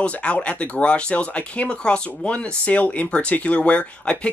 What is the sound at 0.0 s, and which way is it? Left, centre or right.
Speech, left.